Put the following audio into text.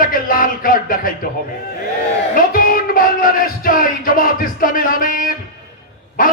লাল card দেখাইতে হবে। নতুন বাংলাদেশ চাই। জামাত ইসলামীর আমির।